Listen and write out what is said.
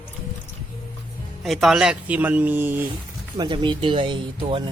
ไอตอนแรกที่มันจะมีเดือยตัวหนึ่ง